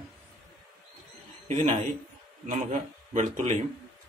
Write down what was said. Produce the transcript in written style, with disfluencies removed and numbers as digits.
ഇതിനായി നമുക്ക് വെളുത്തുള്ളിയും